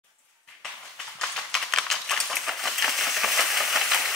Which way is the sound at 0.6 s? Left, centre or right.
Centre.